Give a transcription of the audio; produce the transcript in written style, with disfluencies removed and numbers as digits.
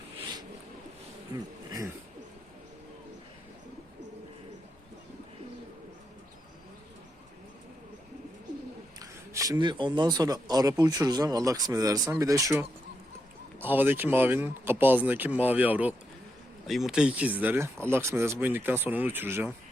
Şimdi ondan sonra Arap'ı uçuracağım Allah kısmet edersen. Bir de şu havadaki mavinin kapı ağzındaki mavi yavru yumurta ikizleri. Allah kısmet ederse bu indikten sonra onu uçuracağım.